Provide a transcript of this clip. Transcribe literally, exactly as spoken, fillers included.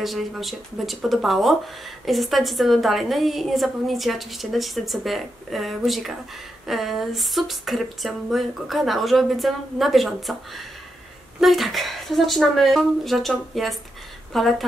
Jeżeli Wam się będzie podobało i zostańcie ze mną dalej. No i nie zapomnijcie oczywiście nacisnąć sobie e, guzika e, z subskrypcją mojego kanału, żeby być ze mną na bieżąco. No i tak, to zaczynamy. Tą rzeczą jest paleta.